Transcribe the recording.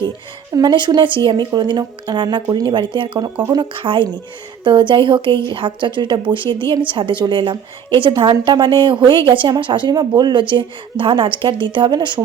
মানে শুনেছি, আমি কোনোদিনও রান্না করিনি বাড়িতে, আর কখনো খাইনি। তো যাই হোক, এই শাক চচ্চড়িটা বসিয়ে দিয়ে আমি ছাদে চলে এলাম। এই যে ধানটা মানে হয়ে গেছে, আমার শাশুড়ি মা বললো যে ধান আজকে আর দিতে হবে না।